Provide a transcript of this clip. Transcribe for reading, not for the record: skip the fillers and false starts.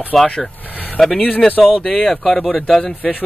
Flasher. I've been using this all day. I've caught about a dozen fish.